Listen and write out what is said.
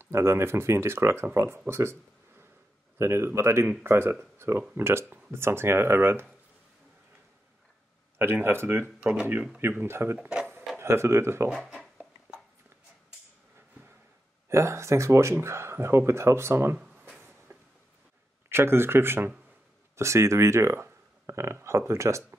And then if infinity is correct and front focus isn't, then it, but I didn't try that, so just it's something I read. I didn't have to do it. Probably you wouldn't have to do it as well. Yeah, thanks for watching. I hope it helps someone. Check the description to see the video, how to adjust